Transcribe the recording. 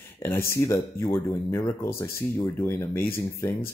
And I see that you are doing miracles. I see you are doing amazing things.